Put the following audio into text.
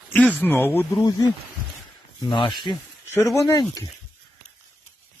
І знову, друзі, наші червоненькі.